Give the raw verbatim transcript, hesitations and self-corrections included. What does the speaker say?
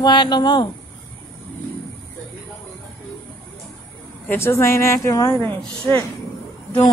Wide no more. Pictures ain't acting right and shit. Doing.